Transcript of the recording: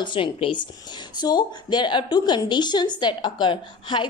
Also increased. So there are two conditions that occur: high